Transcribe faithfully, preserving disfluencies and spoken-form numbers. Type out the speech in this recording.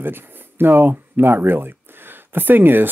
No, not really. The thing is,